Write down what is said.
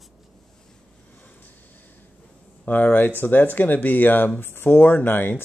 All right, so that's going to be 4/9.